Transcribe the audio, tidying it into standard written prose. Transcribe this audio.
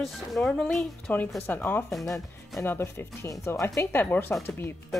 Normally 20% off and then another 15. So I think that works out to be